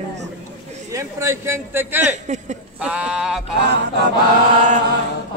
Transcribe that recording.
Siempre hay gente que pa, pa, pa, pa.